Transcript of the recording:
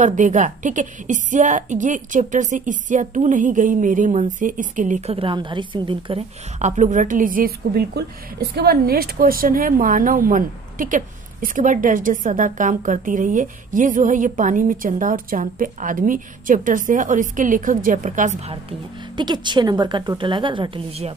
कर देगा, ठीक है। इसया ये चैप्टर से इसया तू नहीं गई मेरे मन से, इसके लेखक रामधारी सिंह दिनकर हैं, आप लोग रट लीजिए इसको बिल्कुल। इसके बाद नेक्स्ट क्वेश्चन है मानव मन, ठीक है। इसके बाद डैश डैश सदा काम करती रही है, ये जो है ये पानी में चंदा और चांद पे आदमी चैप्टर से है और इसके लेखक जयप्रकाश भारती हैं, ठीक है। 6 नंबर का टोटल आएगा, रट लीजिए आप।